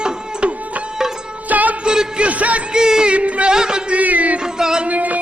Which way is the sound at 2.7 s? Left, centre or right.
Right.